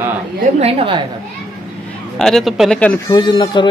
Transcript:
एक महीना आएगा। अरे तो पहले कंफ्यूज न करो।